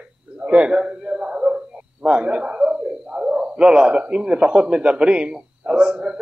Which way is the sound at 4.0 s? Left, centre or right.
Centre.